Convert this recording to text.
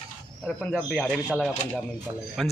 अरे पंजाब भी, हरियाणा भी चलेगा, पंजाब में भी चलेगा।